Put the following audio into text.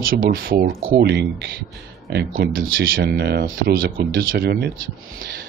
Responsible for cooling and condensation through the condenser unit.